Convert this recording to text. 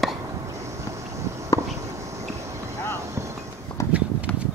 Out.